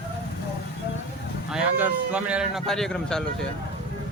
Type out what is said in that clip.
અહીંયા અંદર સ્વામિનારાયણનો કાર્યક્રમ ચાલુ છે.